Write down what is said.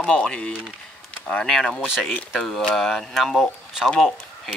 Bộ thì neo là mua sỉ từ 5 bộ, 6 bộ. Thì.